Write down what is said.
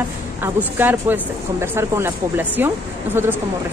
A buscar pues conversar con la población. Nosotros como